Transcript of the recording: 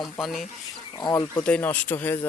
Company অল্পতেই নষ্ট হয়ে যায়।